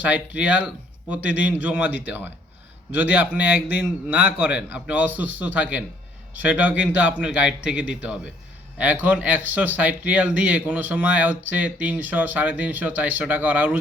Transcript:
160 Real প্রতিদিন জমা দিতে হয়। যদি আপনি একদিন না করেন, আপনি অসুস্থ থাকেন, সেটাও কিন্তু আপনার গাইড থেকে দিতে হবে। এখন 160 রিয়াল দিয়ে কোনো সময় হচ্ছে 300, 350, 400 টাকা ওরা।